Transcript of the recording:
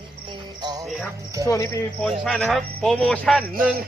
นี่ครับ ช่วงนี้มีโปรโมชั่นนะครับ โปรโมชั่นหนึ่ง